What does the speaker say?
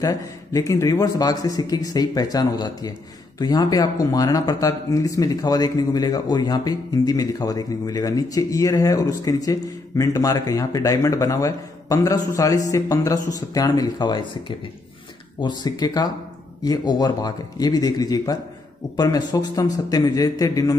है, लेकिन रिवर्स भाग से सिक्के की सही पहचान हो जाती है। तो यहाँ पे आपको महाराणा प्रताप इंग्लिश में लिखा हुआ देखने को मिलेगा और यहाँ पे हिंदी में लिखा हुआ देखने को मिलेगा। नीचे ईयर है और उसके नीचे मिंट मार्क है। यहाँ पे डायमंड बना हुआ है। 1540 से 1597 लिखा हुआ है इस सिक्के पे। और सिक्के का ये ओवर भाग है, ये भी देख लीजिए एक बार। ऊपर में अशोक स्तंभ सत्यमेव जयते।